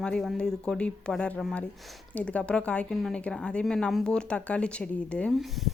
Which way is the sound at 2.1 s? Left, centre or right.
Left.